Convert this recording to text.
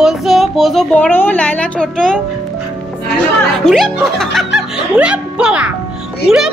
বোজো বোজো বড়, লায়লা ছোট। উরে বাবা, উরে বাবা, উরে।